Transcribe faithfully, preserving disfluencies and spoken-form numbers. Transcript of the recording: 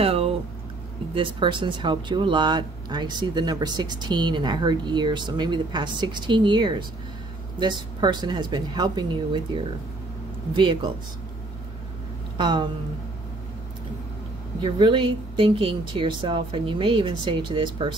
Though this person's helped you a lot. I see the number sixteen and I heard years, so maybe the past sixteen years, this person has been helping you with your vehicles. Um, you're really thinking to yourself, and you may even say to this person,